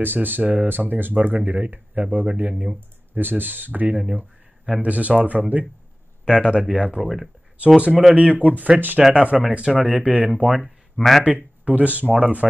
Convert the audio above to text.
This is something is burgundy, right? Yeah, burgundy and new. This is green and new. And this is all from the data that we have provided. So similarly, you could fetch data from an external API endpoint, map it to this model file.